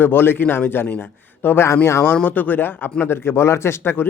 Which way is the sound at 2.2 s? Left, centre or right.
Left.